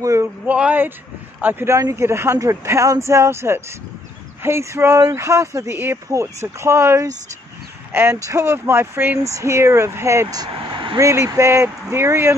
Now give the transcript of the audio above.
Worldwide. I could only get £100 out at Heathrow. Half of the airports are closed, and two of my friends here have had really bad variant.